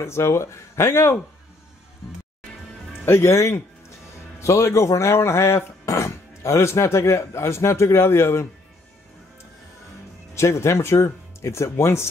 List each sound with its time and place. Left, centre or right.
0.0 s speech: left
3.1 s speech: left
10.3 s speech: left